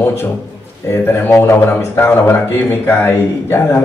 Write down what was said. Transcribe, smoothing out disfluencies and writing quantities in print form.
Mucho. Tenemos una buena amistad, una buena química y ya.